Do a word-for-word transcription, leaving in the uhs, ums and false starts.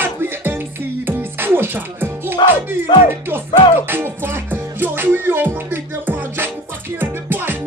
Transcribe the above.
We N C B Scotia. How I deal with it just like a sofa. Yo, do you big them want jump back in the.